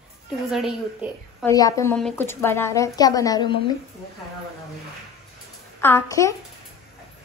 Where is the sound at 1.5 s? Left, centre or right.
Centre.